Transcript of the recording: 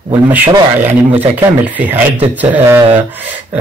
والمشروع يعني المتكامل فيه عدة.